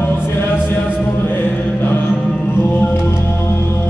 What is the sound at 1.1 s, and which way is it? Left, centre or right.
Mantra, left.